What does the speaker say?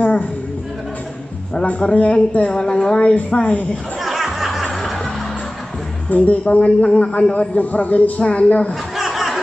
Walang kuryente, walang wifi. Hindi ko nga lang nakanood yung Probinsyano.